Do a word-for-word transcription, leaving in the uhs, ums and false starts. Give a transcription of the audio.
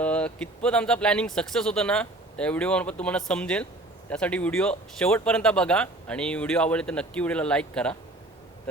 कितपत आमचा planning success होतं ना, त्या व्हिडिओमार्फत तुम्हाला समजेल. त्यासाठी व्हिडिओ शेवटपर्यंत बघा आणि व्हिडिओ आवडले तर नक्की व्हिडिओला लाईक करा.